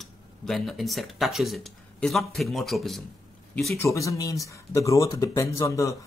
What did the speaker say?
when an insect touches it is not thigmotropism. You see, tropism means the growth depends on the